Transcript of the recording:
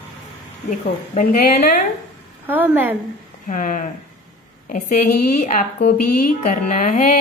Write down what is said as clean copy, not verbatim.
देखो बन गया ना? हाँ मैम। हाँ, ऐसे ही आपको भी करना है।